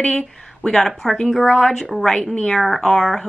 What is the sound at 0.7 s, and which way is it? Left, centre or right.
A woman's voice, centre.